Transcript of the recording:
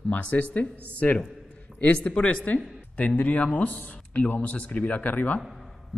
Más este, 0. Este por este, tendríamos, y lo vamos a escribir acá arriba,